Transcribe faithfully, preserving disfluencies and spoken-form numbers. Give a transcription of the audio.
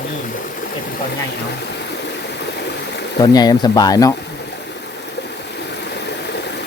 นี่เฮ็ดเป็นตอนใหญ่เอา ตอนใหญ่มันสบายเนาะ